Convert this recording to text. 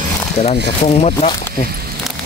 ກະດັນກະປົງໝົດແລ້ວນີ້.